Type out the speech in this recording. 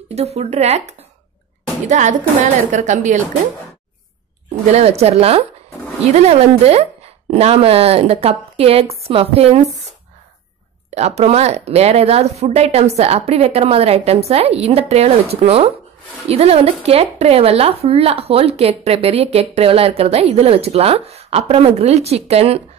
இது food rack. இது அதுக்கு மேலே இருக்கிற கம்பிகளுக்கு இதில் வச்சிடலாம். இதில் வந்து நாம் இந்த cup cakes, muffins, அப்புறமா வேற ஏதாவது ஃபுட் ஐட்டம்ஸ் அப்படி வைக்கிற மாதிரி ஐட்டம்ஸை இந்த ட்ரேவில் வச்சுக்கணும். இதில் வந்து கேக் ட்ரேவெல்லாம் ஃபுல்லாக whole cake tray, பெரிய கேக் ட்ரேவெல்லாம் இருக்கிறத இதில் வச்சுக்கலாம். அப்புறமா கிரில் சிக்கன்,